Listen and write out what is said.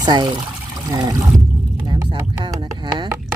ใส่ น้ำซาวข้าวนะคะ